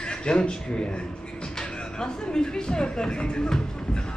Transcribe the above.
Canım çıkıyor yani. Aslında mücbir sebepler. Çok.